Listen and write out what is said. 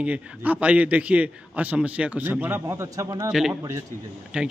आप आइए, देखिए और समस्या को समझिए। बड़ा बहुत अच्छा बना है, बहुत बढ़िया चीज़ है ये। Thank.